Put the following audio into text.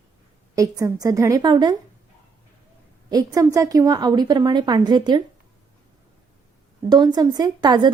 1 चमचा धणे पावडर, 1 चमचा किंवा आवडीप्रमाणे पांढरे तीळ, 2 चमचे ताजं.